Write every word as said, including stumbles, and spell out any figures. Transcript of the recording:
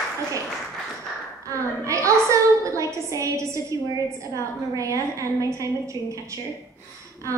Okay. Um, I also would like to say just a few words about Maria and my time with Dreamcatcher.